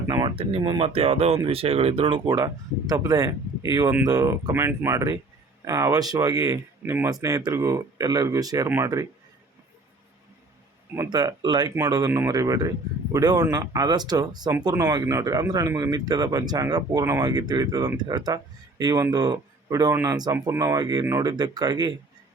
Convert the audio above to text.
ಮಾಡ್ತೀನಿ. ನಿಮ್ಮ ಮತ್ತು ಯಾವುದೋ ಒಂದು ವಿಷಯಗಳಿದ್ರೂ ಕೂಡ ತಪ್ಪದೆ ಈ ಒಂದು ಕಮೆಂಟ್ ಮಾಡಿರಿ. ಅವಶ್ಯವಾಗಿ ನಿಮ್ಮ ಸ್ನೇಹಿತರಿಗೂ ಎಲ್ಲರಿಗೂ ಶೇರ್ ಮಾಡಿರಿ ಮತ್ತು ಲೈಕ್ ಮಾಡೋದನ್ನು ಮರಿಬೇಡ್ರಿ. ವಿಡಿಯೋವನ್ನು ಆದಷ್ಟು ಸಂಪೂರ್ಣವಾಗಿ ನೋಡಿರಿ, ಅಂದ್ರೆ ನಿಮಗೆ ನಿತ್ಯದ ಪಂಚಾಂಗ ಪೂರ್ಣವಾಗಿ ತಿಳಿತದೆ ಅಂತ ಹೇಳ್ತಾ ಈ ಒಂದು ವಿಡಿಯೋವನ್ನು ಸಂಪೂರ್ಣವಾಗಿ ನೋಡಿದ್ದಕ್ಕಾಗಿ.